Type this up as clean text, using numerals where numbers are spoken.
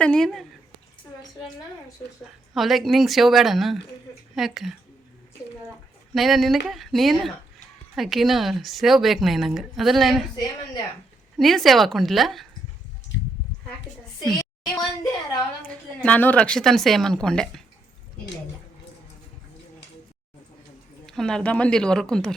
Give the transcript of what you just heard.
ನೀನು? ಮೊಸರನ್ನ ಸುರ್ಸು. ಅವಲಕ್ಕಿ ನಿಂಗೆ ಸೇವ್ ಬೇಡನ? ಯಾಕೆ? ತಿನ್ನಲ್ಲ. ನೈನ, ನಿನಗೆ? ನೀನು ಆಕಿನೂ ಸೇವ್ ಬೇಕು ನೈ ನಂಗೆ. ಅದ್ರಲ್ಲಿ ನಾನು ಸೇಮ್ ಅಂದೆ. ನೀನು ಸೇವ್ ಹಾಕೊಂಡಿಲ್ಲ? ಹಾಕಿದ. ಸೇಮ್ ಅಂದೆ ರಾವಣಂಗತ್ಲೆ. ನಾನು ರಕ್ಷಿತನ ಸೇಮ್ ಅನ್ಕೊಂಡೆ. ಇಲ್ಲ ಇಲ್ಲ. ಒಂದು ಅರ್ಧ ಮಂದಿ ಇಲ್ಲಿ ಹೊರಗೆ ಕುಂತಾರ.